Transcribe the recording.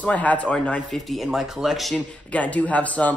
So my hats are $9.50 in my collection. Again, I do have some.